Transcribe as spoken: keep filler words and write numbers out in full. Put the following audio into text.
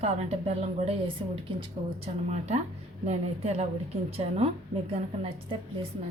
కావాలంటే బెల్లం కూడా వేసి ఉడికించుకోవచ్చు అనమాట. నేనైతే ఇలా ఉడికించాను. మీకు కనుక నచ్చితే ప్లీజ్.